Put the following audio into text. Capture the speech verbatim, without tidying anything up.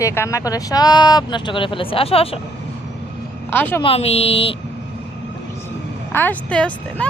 কান্না করে সব নষ্ট করে ফেলেছে। আসো আসো আসো মামি, আস্তে আস্তে না।